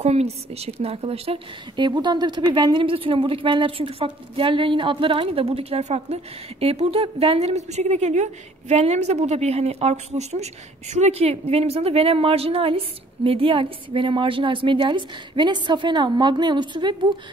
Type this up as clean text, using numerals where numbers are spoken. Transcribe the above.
Communis şeklinde arkadaşlar. Buradan da tabii venlerimizi söylüyorum. Buradaki venler çünkü farklı. Diğerlerinin yine adları aynı da buradakiler farklı. Burada venlerimiz bu şekilde geliyor. Venlerimiz de burada bir hani arkus oluşturmuş. Şuradaki venimizin adı vena marginalis medialis. Vena marginalis medialis. Vena saphena magna oluşturur ve bu